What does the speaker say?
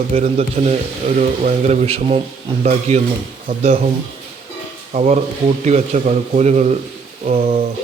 പെരുന്തച്ഛന് ഒരു ഭയങ്കര വിഷമം ഉണ്ടാക്കിയെന്നും അദ്ദേഹം അവർ കൂട്ടിവെച്ച കഴുക്കോലുകൾ.